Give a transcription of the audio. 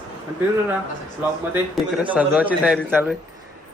Continue राहा ब्लॉगमध्ये. इकडे सजवायची तयारी चालू आहे.